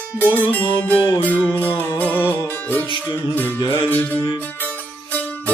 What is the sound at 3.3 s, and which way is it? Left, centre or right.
Music, left.